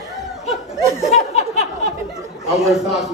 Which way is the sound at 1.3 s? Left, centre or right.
Left.